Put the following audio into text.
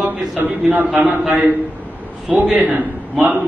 कि सभी बिना खाना खाए सो गए हैं। मालूम।